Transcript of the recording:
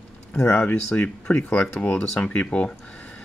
They're obviously pretty collectible to some people.